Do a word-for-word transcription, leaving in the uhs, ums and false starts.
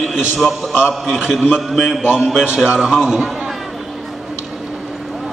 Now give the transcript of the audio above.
इस वक्त आपकी खिदमत में बॉम्बे से आ रहा हूँ।